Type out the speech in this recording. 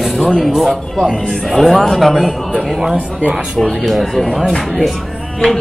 海苔をご飯にかけまして、正直だな。巻いて。